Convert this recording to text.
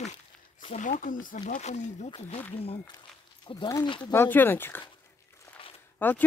С собаками, собаками идут, идут, думаю, куда они туда? Волчоночек.